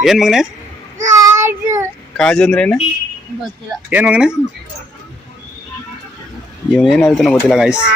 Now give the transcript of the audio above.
ಏನ್ ಮಗನೇ? ಕಾಜು ಅಂದ್ರೆ ಏನು? ಗೊತ್ತಿಲ್ಲ. ಏನ್ ಮಗನೇ? ಇವನೇನು ಹೇಳ್ತಾನೋ ಗೊತ್ತಿಲ್ಲ ಗಾಯ್ಸ್.